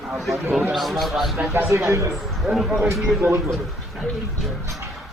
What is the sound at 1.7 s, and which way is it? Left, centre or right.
Speech, right.